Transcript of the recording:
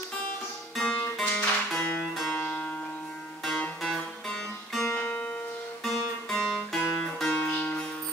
(no speech)